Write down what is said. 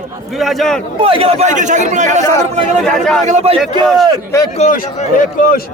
2000। বই গেল, বই গেল, সাগর পোনা গেল, সাগর পোনা গেল, সাগর পোনা গেল, 21, 21, 21।